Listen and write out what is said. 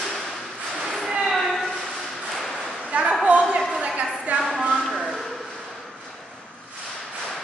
Too soon. Gotta hold it for like a step longer.